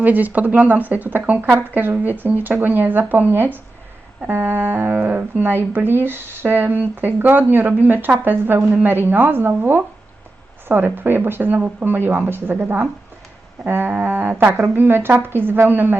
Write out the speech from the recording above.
Powiedzieć, podglądam sobie tu taką kartkę, żeby, wiecie, niczego nie zapomnieć. W najbliższym tygodniu robimy czapę z wełny merino znowu. Sorry, pruję, bo się znowu pomyliłam, bo się zagadałam. Tak, robimy czapki z wełny